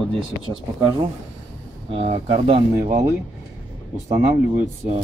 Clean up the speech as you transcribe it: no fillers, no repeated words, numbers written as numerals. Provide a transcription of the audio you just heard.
Вот здесь вот сейчас покажу. Карданные валы устанавливаются